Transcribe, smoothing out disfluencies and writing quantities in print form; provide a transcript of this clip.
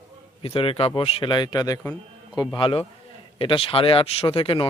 ভিতরের কাপড় সেলাইটা দেখুন খুব ভালো। এটা 850 থেকে 900।